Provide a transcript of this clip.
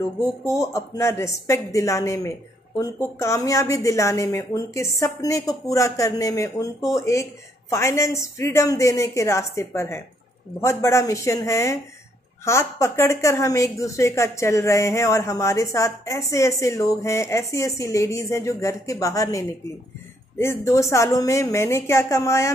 लोगों को अपना रिस्पेक्ट दिलाने में, उनको कामयाबी दिलाने में, उनके सपने को पूरा करने में, उनको एक फाइनेंस फ्रीडम देने के रास्ते पर है। बहुत बड़ा मिशन है। हाथ पकड़कर हम एक दूसरे का चल रहे हैं और हमारे साथ ऐसे ऐसे लोग हैं, ऐसी ऐसी लेडीज़ हैं जो घर के बाहर नहीं निकली। इस 2 सालों में मैंने क्या कमाया।